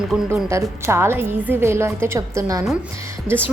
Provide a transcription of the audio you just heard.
అనుకుంటూ ఉంటారు. చాలా ఈజీ వేలో అయితే చెప్తున్నాను. జస్ట్.